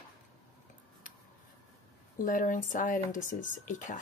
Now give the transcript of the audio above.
Letter inside, and this is a cat.